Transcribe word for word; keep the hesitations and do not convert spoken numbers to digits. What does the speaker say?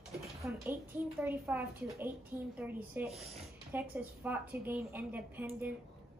From eighteen thirty-five to eighteen thirty-six, Texas fought to gain independence.